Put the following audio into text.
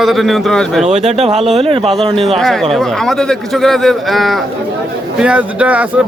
বাজারটা নিয়ন্ত্রণ আসবে। মানে ওয়েদারটা ভালো হলে বাজার নিয়ে আশা করা যায়। আমাদের যে কৃষকেরা যে পেঁয়াজটা আসলে।